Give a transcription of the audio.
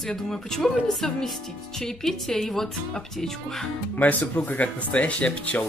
Я думаю, почему бы не совместить чаепитие и вот аптечку? Моя супруга как настоящая пчелка.